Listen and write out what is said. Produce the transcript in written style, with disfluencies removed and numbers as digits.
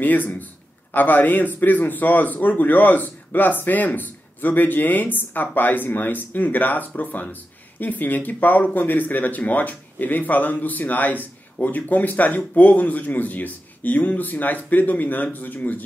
Mesmos, avarentos, presunçosos, orgulhosos, blasfemos, desobedientes a pais e mães, ingratos, profanos. Enfim, aqui Paulo, quando ele escreve a Timóteo, ele vem falando dos sinais, ou de como estaria o povo nos últimos dias. E um dos sinais predominantes dos últimos dias